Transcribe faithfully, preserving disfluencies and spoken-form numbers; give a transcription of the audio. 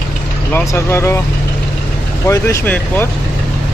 Launch ছাড়বে আরও পঁয়ত্রিশ মিনিট পর।